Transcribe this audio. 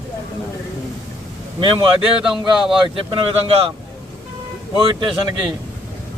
మేము అదే విధంగా వారు చెప్పిన విధంగా పోలీస్ స్టేషన్కి.